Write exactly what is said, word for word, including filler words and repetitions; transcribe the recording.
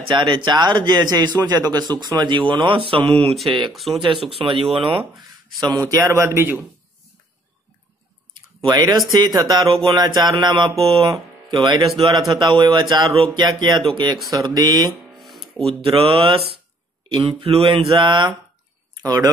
ચારે ચાર જે છે એ શું છે? તો કે સૂક્ષ્મજીવોનો સમૂહ છે. શું છે? સૂક્ષ્મજીવોનો સમૂહ. ત્યારબાદ બીજું, વાયરસથી થતા રોગોના ચાર નામ આપો. કે વાયરસ દ્વારા થતા હોય એવા ચાર રોગ ક્યાં ક્યાં? તો કે એક શરદી, ઉધરસ, ઇન્ફ્લુએન્ઝા, હડક.